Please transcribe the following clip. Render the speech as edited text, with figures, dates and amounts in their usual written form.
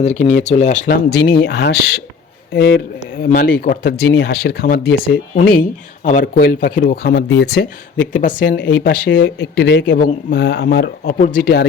আপনাদেরকে নিয়ে চলে আসলাম। যিনি হাঁস এর মালিক, অর্থাৎ যিনি হাঁসের খামার দিয়েছে, উনিই আবার কোয়েল পাখিরও খামার দিয়েছে। দেখতে পাচ্ছেন এই পাশে একটি রেক এবং আমার অপোজিটে।